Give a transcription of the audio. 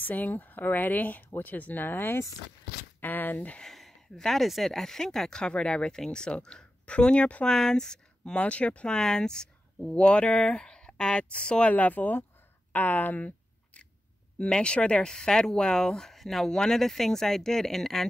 Already, which is nice. And that is it. I think I covered everything. So prune your plants, mulch your plants, water at soil level, make sure they're fed well. Now, one of the things I did in